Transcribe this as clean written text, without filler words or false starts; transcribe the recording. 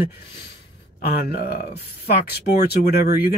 on Fox Sports or whatever. You're